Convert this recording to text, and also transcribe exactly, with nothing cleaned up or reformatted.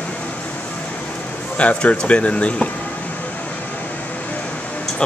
After it's been in the heat.